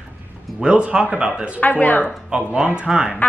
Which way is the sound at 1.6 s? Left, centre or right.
Left.